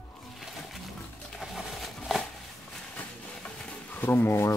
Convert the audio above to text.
Хромовая.